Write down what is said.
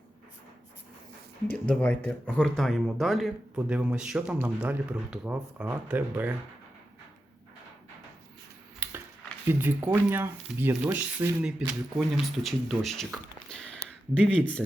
Давайте гортаємо далі, подивимось, що там нам далі приготував АТБ. Підвіконня, б'є дощ сильний, під віконням стучить дощик. Дивіться.